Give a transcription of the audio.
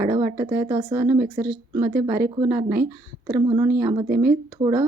वाटत आहे तर असं ना मिक्सरमध्ये बारीक होणार नाही, तर म्हणून यामध्ये मी थोडं.